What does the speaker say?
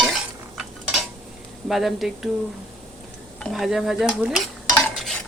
বাদামটা একটু ভাজা ভাজা হলে।